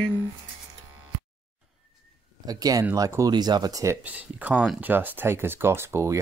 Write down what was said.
Again, like all these other tips, you can't just take as gospel. You